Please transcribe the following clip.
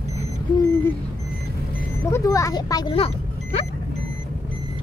বহুত দূৰ আহি পাই গ'লো ন? হা।